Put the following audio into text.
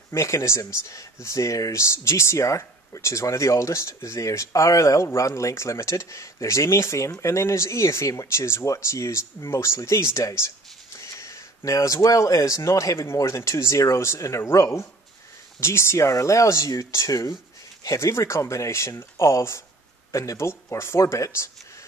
Mechanisms. There's GCR, which is one of the oldest. There's RLL, Run Length Limited. There's MFM, and then there's EFM, which is what's used mostly these days. Now, as well as not having more than two zeros in a row, GCR allows you to have every combination of a nibble, or 4 bits.